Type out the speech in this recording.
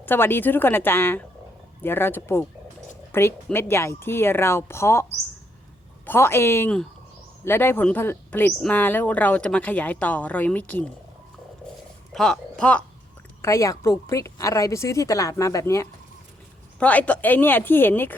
สวัสดีทุกๆคนนะจ๊ะ เดี๋ยวเราจะปลูก พริกเม็ดใหญ่ที่เราเพาะเอง และได้ผลผลิตมาแล้วเราจะมาขยายต่อเรายังไม่กิน เพราะ ใครอยากปลูกพริกอะไรไปซื้อที่ตลาดมาแบบเนี้ย เพราะไอ้เนี่ยที่เห็นนี่